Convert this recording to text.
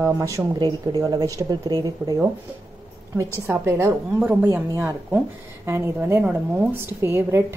Mushroom gravy கூடயோ இல்லை vegetable gravy கூடயோ வச்சு சாப்பிடையில ரொம்ப ரொம்ப யம்மியாக இருக்கும். அண்ட் இது வந்து என்னோட மோஸ்ட் ஃபேவரட்.